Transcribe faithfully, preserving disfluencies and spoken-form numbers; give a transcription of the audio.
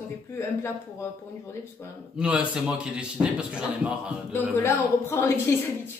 On fait plus un plat pour, pour une journée parce que voilà. Ouais, c'est moi qui ai décidé parce que j'en ai marre. De Donc là, on reprend les vieilles habitudes.